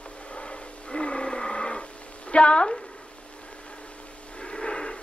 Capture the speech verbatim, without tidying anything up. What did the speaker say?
John?